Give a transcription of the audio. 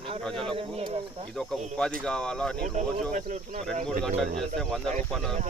ప్రజలకు ఇది ఒక ఉపాధి కావాలా అని రోజు 2-3 గంటలు చేస్తే 100 రూపాయల.